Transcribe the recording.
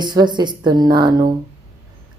విశ్వసిస్తున్నాను.